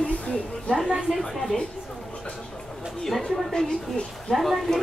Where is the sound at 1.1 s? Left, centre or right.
Centre.